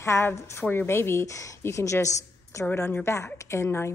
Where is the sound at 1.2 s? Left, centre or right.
Left.